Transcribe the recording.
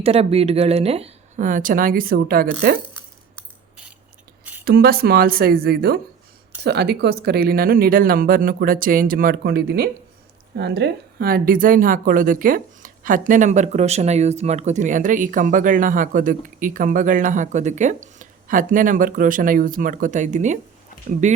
ಈ ಥರ ಬೀಡ್ಗಳೇ ಚೆನ್ನಾಗಿ ಸೂಟ್ ಆಗುತ್ತೆ. ತುಂಬ ಸ್ಮಾಲ್ ಸೈಜ್ ಇದು. ಸೊ ಅದಕ್ಕೋಸ್ಕರ ಇಲ್ಲಿ ನಾನು ನೀಡಲ್ ನಂಬರ್ನು ಕೂಡ ಚೇಂಜ್ ಮಾಡ್ಕೊಂಡಿದ್ದೀನಿ. ಅಂದರೆ ಡಿಸೈನ್ ಹಾಕ್ಕೊಳ್ಳೋದಕ್ಕೆ 10ನೇ ನಂಬರ್ ಕ್ರೋಶನ ಯೂಸ್ ಮಾಡ್ಕೋತೀನಿ. ಅಂದರೆ ಈ ಕಂಬಗಳನ್ನ ಹಾಕೋದಕ್ಕೆ 10ನೇ ನಂಬರ್ ಕ್ರೋಶನ ಯೂಸ್ ಮಾಡ್ಕೋತಾ ಇದ್ದೀನಿ. ಬೀಡ್.